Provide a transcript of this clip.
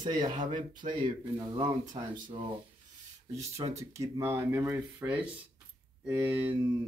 Say I haven't played in a long time, so I'm just trying to keep my memory fresh and.